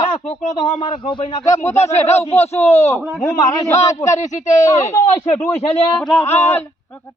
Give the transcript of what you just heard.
છોકરો તો મારા ઘઉં ભાઈ ના. કે હું તો શેઠા ઊભો છું. હું મારા વાત કરી છે તે. તારું તો હોય શેઠું હોય છે લ્યા. હાલ.